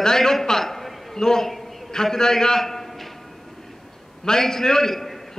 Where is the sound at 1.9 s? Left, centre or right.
Centre.